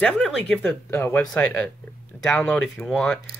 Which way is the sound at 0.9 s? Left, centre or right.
Left.